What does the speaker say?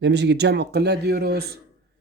Demiş ki cem-u kılle diyoruz.